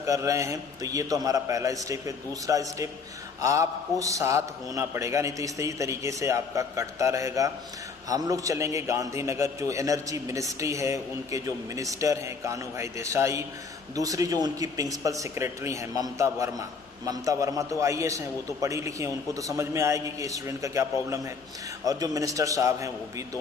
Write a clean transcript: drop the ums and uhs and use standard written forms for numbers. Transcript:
कर रहे हैं। तो ये तो हमारा पहला स्टेप है। दूसरा स्टेप, आपको साथ होना पड़ेगा, नहीं तो इस तरीके से आपका कटता रहेगा। हम लोग चलेंगे गांधीनगर, जो एनर्जी मिनिस्ट्री है उनके जो मिनिस्टर हैं कानू भाई देसाई, दूसरी जो उनकी प्रिंसिपल सेक्रेटरी हैं ममता वर्मा। ममता वर्मा तो IAS हैं, वो तो पढ़ी लिखी हैं, उनको तो समझ में आएगी कि स्टूडेंट का क्या प्रॉब्लम है। और जो मिनिस्टर साहब हैं वो भी।